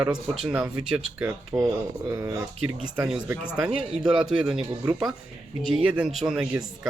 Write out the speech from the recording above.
Rozpoczyna wycieczkę po Kirgistanie, Uzbekistanie i dolatuje do niego grupa, gdzie jeden członek jest z